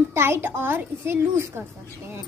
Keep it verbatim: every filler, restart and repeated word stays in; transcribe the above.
Tight और इसे loose कर सकते हैं।